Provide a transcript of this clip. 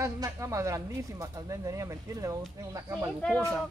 Es una cama grandísima, tal vez debería mentirle a usted, una cama lujosa.